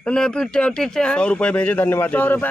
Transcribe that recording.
फिर से हैं। 100 रुपये भेजे, धन्यवाद। 100 रुपये।